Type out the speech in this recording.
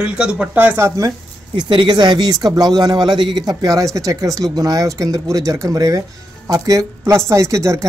का दुपट्टा है साथ में, इस तरीके से हैवी इसका ब्लाउज आने वाला है। देखिए कितना प्यारा इसका चेकर्स लुक बनाया है, उसके अंदर पूरे जरकन भरे हुए आपके प्लस साइज के जरकन।